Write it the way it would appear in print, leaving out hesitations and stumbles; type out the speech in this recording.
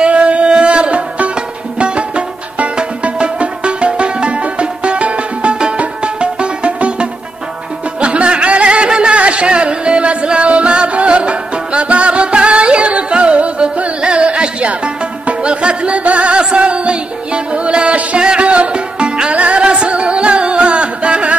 رحمة عليه ما شن مزنة وما ضر، مطار طاير فوق كل الأشجار، والختم باصلي يقول الشاعر على رسول الله.